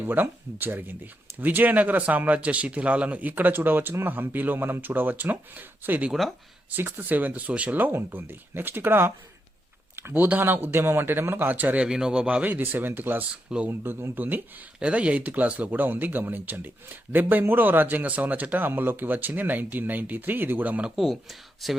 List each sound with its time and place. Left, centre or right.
0.0 s speech: right
9.9 s a sound: right
10.2 s speech: right
13.3 s speech: centre
13.7 s speech: right
20.9 s speech: centre